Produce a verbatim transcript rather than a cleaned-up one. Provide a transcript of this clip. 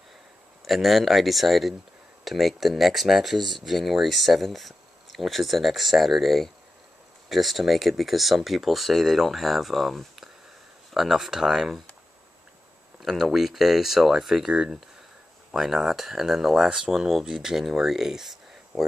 And then I decided to make the next matches January seventh, which is the next Saturday, just to make it because some people say they don't have um, enough time in the weekday, so I figured why not. And then the last one will be January eighth, where